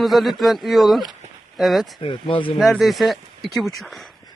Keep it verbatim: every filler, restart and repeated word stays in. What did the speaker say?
Lütfen üye olun. Evet. Evet, malzememiz. Neredeyse iki buçuk.